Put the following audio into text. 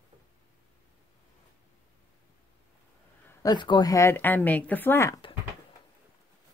Let's go ahead and make the flap.